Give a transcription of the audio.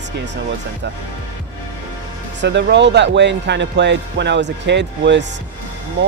Ski and Snowboard Centre. So the role that Wayne kind of played when I was a kid was more